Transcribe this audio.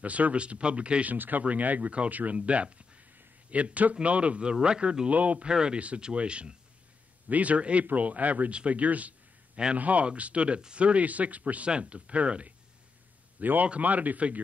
A service to publications covering agriculture in depth. It took note of the record low parity situation. These are April average figures, and hogs stood at 36% of parity. The all commodity figure.